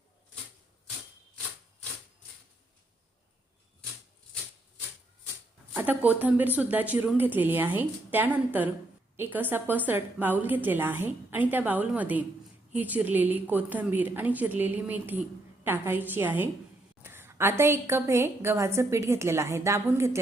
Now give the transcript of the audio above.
आता कोथिंबीर सुद्धा चिरून घेतलेली आहे. त्यानंतर एक असा पसरट बाउल घेतलेला आहे आणि त्या बाउलमध्ये ही चिरलेली कोथिंबीर आणि चिरलेली मेथी टाकायची आहे. आता 1 कप हे गव्हाचं पीठ घेतलेलं आहे, दाबून घेतलेलं.